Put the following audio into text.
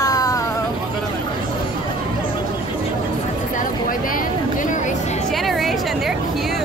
Is that a boy band? Generation. Generation, they're cute.